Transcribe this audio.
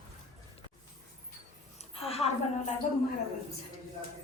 हा हार बनवला बघ महाराजांचा.